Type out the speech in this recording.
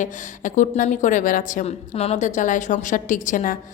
কুটনামি করে বেড়াচ্ছে, ননদের জ্বালায় সংসার টিকছে না।